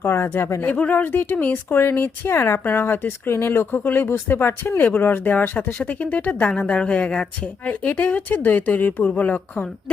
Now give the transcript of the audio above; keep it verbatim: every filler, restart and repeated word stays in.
করা যাবে না। লেবুর রস দিয়ে একটু মিক্স করে নিচ্ছি। আর আপনারা হয়তো স্ক্রিনে লক্ষ্য করলেই বুঝতে পারছেন, লেবুর রস দেওয়ার সাথে সাথে কিন্তু এটা দানাদার হয়ে গেছে। আর এটাই হচ্ছে দই তৈরির পূর্ব লক্ষণ।